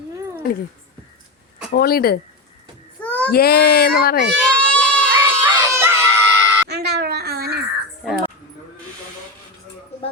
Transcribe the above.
ഓളിട് ഏ എന്ന് പറയേ. അവനെ.